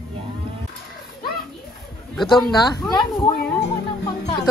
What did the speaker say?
Gutom na? Yan, kuha mo ko ng pangka.